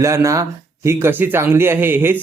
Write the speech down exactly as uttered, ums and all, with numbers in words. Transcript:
ना ही कशी चांगली आहे हे.